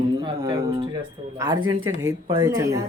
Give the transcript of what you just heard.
हा, त्या गोष्टी जास्त बोला. अर्जंटच्या घाईत पळायचं नाही.